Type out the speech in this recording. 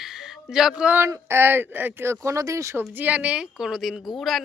যখন কোনোদিন সবজি আনে, কোনোদিন গুড় আনে।